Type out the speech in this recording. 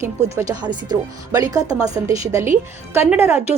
ಕೆಂಪು ಧ್ವಜ ಹಾರಿಸಿದರು. ಬಳಿಕ ತಮ್ಮ ಸಂದೇಶದಲ್ಲಿ ಕನ್ನಡ ರಾಜ್ಯೋತ್ಸವ.